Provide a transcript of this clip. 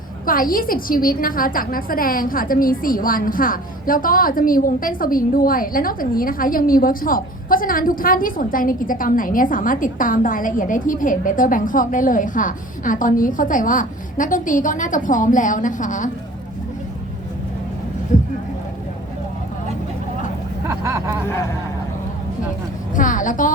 กว่า 20 ชีวิตนะคะ จากนักแสดงค่ะจะมี 4 วันค่ะ แล้วก็จะมีวงเต้นสวิงด้วย และนอกจากนี้นะคะยังมีเวิร์กช็อป เพราะฉะนั้นทุกท่านที่สนใจในกิจกรรมไหนเนี่ยสามารถติดตามรายละเอียดได้ที่เพจ Better Bangkok ได้เลยค่ะตอนนี้เข้าใจว่านักดนตรีก็น่าจะพร้อมแล้วนะคะ โอเคค่ะ แล้วก็